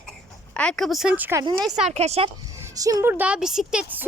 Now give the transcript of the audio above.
Ayakkabısını çıkardı. Neyse arkadaşlar. Şimdi burada bisiklet.